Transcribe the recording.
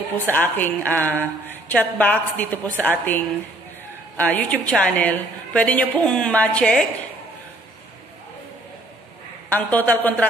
Po sa aking chat box dito po sa ating YouTube channel. Pwede nyo pong ma-check ang total contract.